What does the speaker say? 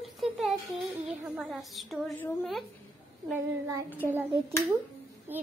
सबसे पहले ये हमारा स्टोर रूम है, मैं लाइट जला देती हूँ। ये।